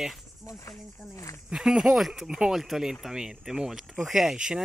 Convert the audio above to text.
Molto lentamente. Molto, molto lentamente, molto. Ok, scena.